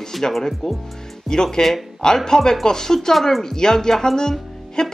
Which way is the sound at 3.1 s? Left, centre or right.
Centre.